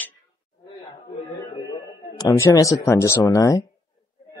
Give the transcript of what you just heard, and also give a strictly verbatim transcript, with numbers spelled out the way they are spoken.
Амишам яксаду панҷоҳ сомонай.